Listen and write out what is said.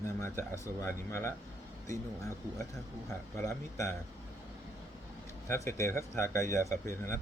Nāmā ca āsavā nimmānaratino āgū athāgū paranimmitā. Dasete dasadhā kāyā sabbe.